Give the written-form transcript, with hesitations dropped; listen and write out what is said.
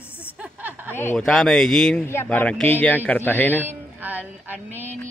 Bogotá, Medellín, Barranquilla, Cartagena. Armenia.